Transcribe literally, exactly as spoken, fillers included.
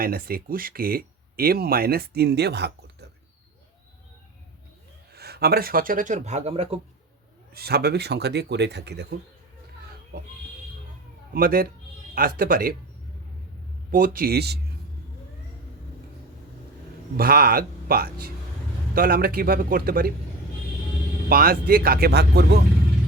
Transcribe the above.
Minus একুশকে M minus তিন দিয়ে ভাগ করতে হবে। আমরা সচরাচর ভাগ আমরা খুব স্বাভাবিক সংখ্যা দিয়ে করে থাকি। দেখুন, আমাদের আসতে পারে পঁচিশ ভাগ পাঁচ। তাহলে আমরা কিভাবে করতে পারি? পাঁচ দিয়ে কাকে ভাগ করব?